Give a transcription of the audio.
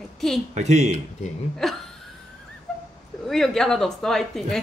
화이팅! 화이팅! 화이팅! 의욕이 하나도 없어, 화이팅.